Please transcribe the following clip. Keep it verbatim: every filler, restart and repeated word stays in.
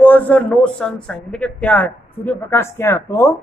Was no sunshine, એટલે કે ત્યાં સૂર્યપ્રકાશ ક્યાં હતો?